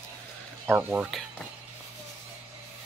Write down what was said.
Artwork.